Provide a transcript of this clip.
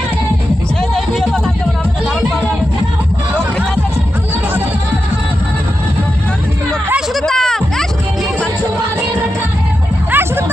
এই সুদীপ্তা, এই সুদীপ্তা, এই সুদীপ্তা।